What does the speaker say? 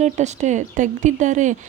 ಅಷ್ಟೇ ತೆಗೆದಿದ್ದಾರೆ.